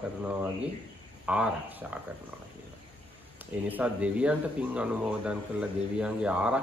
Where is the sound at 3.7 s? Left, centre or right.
Centre.